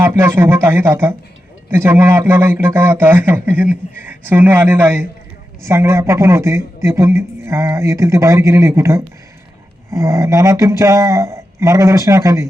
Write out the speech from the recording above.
आपल्यासोबत आहेत आता, त्याच्यामुळं आपल्याला इकडं काय आता हे नाही. सोनू आलेला आहे, सांगळे आप्पा पण होते, ते पण येतील, ते बाहेर गेलेले कुठं. नाना, तुमच्या मार्गदर्शनाखाली.